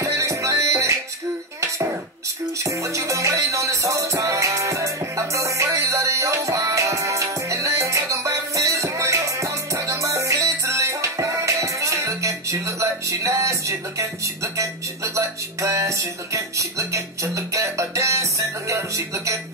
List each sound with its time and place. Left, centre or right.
0.0 s music: right
2.6 s music: right